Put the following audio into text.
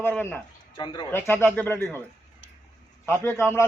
পারবেন না, পেছার দাঁত দিয়ে ব্লিডিং হবে। সাপে কামড়া।